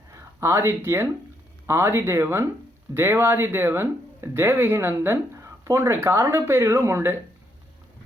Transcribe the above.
ஆதித்யன், ஆதிதேவன், தேவாதிதேவன், தேவகிநந்தன் போன்ற காரண பெயர்களும் உண்டு.